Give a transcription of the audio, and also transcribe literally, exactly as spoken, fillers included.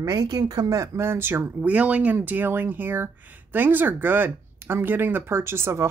Making commitments, you're wheeling and dealing here. Things are good. I'm getting the purchase of a